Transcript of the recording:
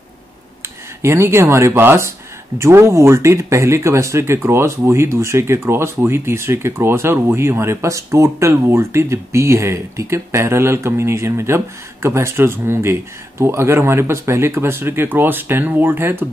यानी कि हमारे पास जो वोल्टेज पहले कैपेसिटर के क्रॉस वही दूसरे के क्रॉस वही तीसरे के क्रॉस है और वही हमारे पास total voltage B है, ठीक है। पैरेलल कॉम्बिनेशन में जब कैपेसिटर्स होंगे तो अगर हमारे पास पहले कैपेसिटर के क्रॉस 10 वोल्ट है तो